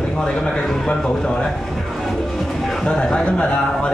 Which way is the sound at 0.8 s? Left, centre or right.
Centre.